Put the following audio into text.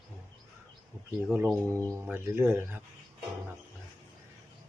พีก็ลงมาเรื่อยๆนะครับลงหนักนะ